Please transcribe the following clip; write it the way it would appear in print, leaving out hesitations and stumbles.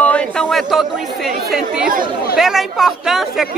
Então é todo um incentivo pela importância que